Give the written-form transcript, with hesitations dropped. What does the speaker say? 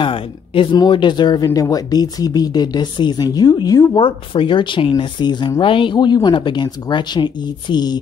Is more deserving than what DTB did this season. You worked for your chain this season, right? Who you went up against? Gretchen, ET.